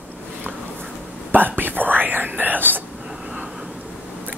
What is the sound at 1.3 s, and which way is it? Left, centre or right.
Whispering, right.